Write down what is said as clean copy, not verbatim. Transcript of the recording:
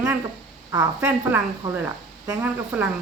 งงานกับแฟนฝรั่งเขาเลยล่ะ แต่งงานกับฝรั่ง